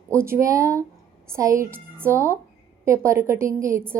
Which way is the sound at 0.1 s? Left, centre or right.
Centre.